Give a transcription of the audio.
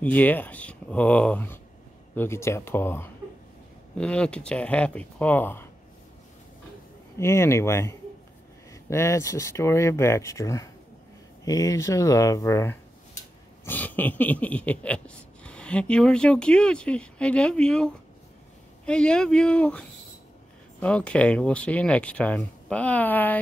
Yes. Oh, look at that paw. Look at that happy paw. Anyway, that's the story of Baxter. He's a lover. Yes. You are so cute. I love you. I love you. Okay, we'll see you next time. Bye.